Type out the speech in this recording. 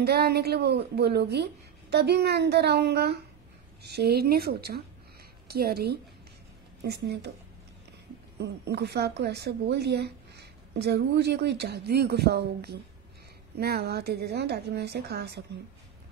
अंदर आने के लिए बोलोगी तभी मैं अंदर आऊंगा। शेर ने सोचा कि अरे इसने तो गुफा को ऐसा बोल दिया है, ज़रूर ये कोई जादुई गुफा होगी, मैं आवाज़ दे देता हूँ ताकि मैं इसे खा सकूँ।